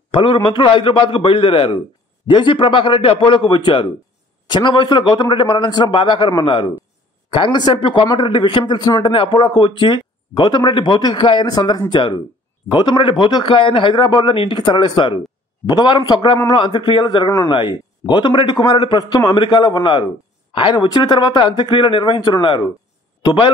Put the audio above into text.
పలువురు మంత్రులు హైదరాబాద్కు బయలుదేరారు. జేసీ ప్రభాకర్ రెడ్డి అపోలోకు వచ్చారు. చిన్న వయసులో గౌతమ్ రెడ్డి మరణించడం బాధాకరమన్నారు. కాంగ్రెస్ ఎంపీ కోమటిరెడ్డి విషయం తెలిసిన వెంటనే అపోలోకు వచ్చి గౌతమ్ రెడ్డి భౌతిక కాయాన్ని సందర్శించారు. గౌతమ్ రెడ్డి భౌతిక కాయాన్ని హైదరాబాద్లోని ఇంటికి తరలిస్తారు. బుధవారం స్వగ్రామంలో అంత్యక్రియలు జరగనున్నాయి. గౌతమ్ రెడ్డి కుమారుడు ప్రస్తుతం అమెరికాలో ఉన్నారు. ఆయన వచ్చిన తర్వాత అంత్యక్రియలు నిర్వహించనున్నారు. దుబాయ్.